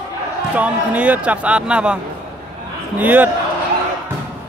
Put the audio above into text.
ចំគ្នាចាប់ស្អាតណាស់បាទគ្នា។